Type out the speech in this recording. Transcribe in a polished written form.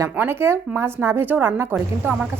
অনেকে মাছ না ভেজেও রান্না করে, কিন্তু আমার কাছে।